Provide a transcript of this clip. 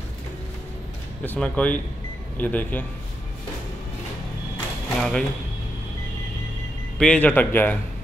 इसमें कोई, ये देखिए यहाँ कहीं पेज अटक गया है।